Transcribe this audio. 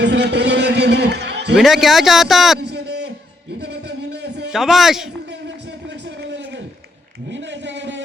Vinay catch हातात. शाबाश.